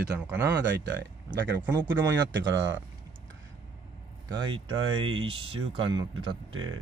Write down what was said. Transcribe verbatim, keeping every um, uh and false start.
たのかな、大体。だけどこの車になってから、大体いっしゅうかん乗ってたって。